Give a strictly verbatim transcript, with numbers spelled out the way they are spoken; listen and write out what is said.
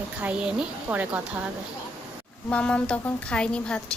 খাইয়ে নি, পরে কথা হবে। মামাম তখন খায়নি ভাত।